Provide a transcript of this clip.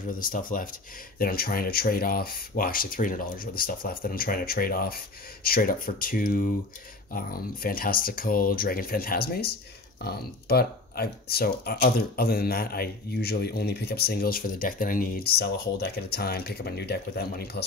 Worth of stuff left that I'm trying to trade off. Well, actually $300 worth of stuff left that I'm trying to trade off straight up for two Fantastical Dragon Phantazmays. But other than that, I usually only pick up singles for the deck that I need, sell a whole deck at a time, pick up a new deck with that money plus